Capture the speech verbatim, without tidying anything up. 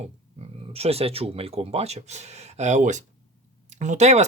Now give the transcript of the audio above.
Щось я чув, мельком бачив. Е, ось. Ну, Тейвас.